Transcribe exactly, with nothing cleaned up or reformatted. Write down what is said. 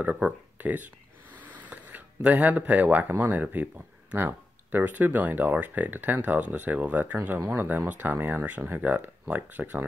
Their court case, they had to pay a whack of money to people. Now, there was two billion dollars paid to ten thousand disabled veterans, and one of them was Tommy Anderson, who got like six hundred.